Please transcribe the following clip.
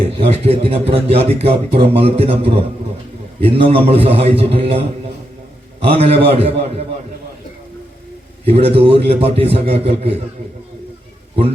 രാഷ്ട്രീയത്തിനപ്പുറം, ജാതിക്കപ്പുറം, മതത്തിനപ്പുറം ഇന്നും നമ്മൾ സഹായിച്ചിട്ടുള്ള ആ നിലപാട് ഇവിടെ തുവ്വൂരിലെ പാർട്ടി സഖാക്കൾക്ക്.